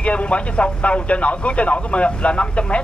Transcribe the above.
Ghe buôn bán trên sông, đầu chợ nổi cuối chợ nổi của mình là 500 m.